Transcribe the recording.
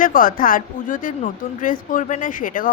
কথা, আর পুজোতে নতুন ড্রেস পরবে না সেটা।